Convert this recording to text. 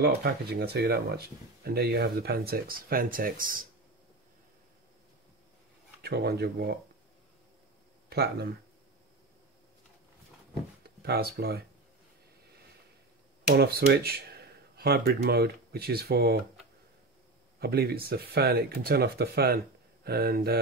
A lot of packaging, I'll tell you that much. And there you have the Phanteks 1200 watt platinum power supply. On off switch, hybrid mode, which is for, I believe it's the fan, it can turn off the fan and